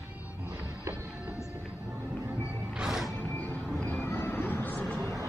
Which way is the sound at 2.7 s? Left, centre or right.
Centre.